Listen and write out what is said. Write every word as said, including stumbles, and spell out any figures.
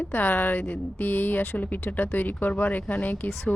তার দিয়েই আসলে পিঠাটা তৈরি করবো। আর এখানে কিছু।